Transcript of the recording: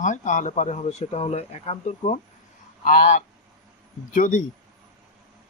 হয় তাহলে পারে হবে সেটা হলো একান্তর কোণ। আর যদি